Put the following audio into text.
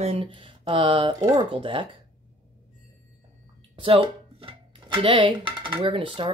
Oracle deck. So today we're going to start.